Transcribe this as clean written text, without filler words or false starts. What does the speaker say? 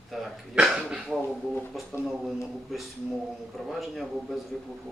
Так, якщо ухвалу було постановлено у письмовому провадженні або без виклику.